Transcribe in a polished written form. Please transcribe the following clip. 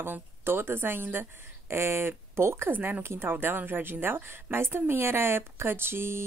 Todas ainda, poucas, né, no quintal dela, no jardim dela, mas também era época de